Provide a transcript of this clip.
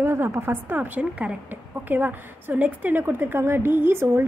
அப்போ first option correct. ஓகேவா? So next என்ன கொடுத்துருக்காங்க? D is old.